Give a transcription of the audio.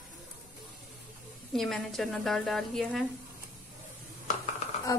ये मैंने चना दाल डाल लिया है। अब।